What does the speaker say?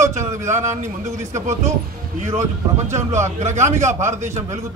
ఆలోచన విధానాన్ని ముందుకు తీసుకుపోతూ ఈరోజు ప్రపంచంలో అగ్రగామిగా భారతదేశం వెలుగు.